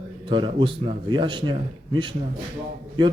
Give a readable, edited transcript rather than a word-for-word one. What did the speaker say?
Tora ustna wyjaśnia, Miszna. I od